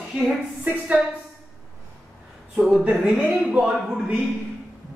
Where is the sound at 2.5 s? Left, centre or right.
Centre.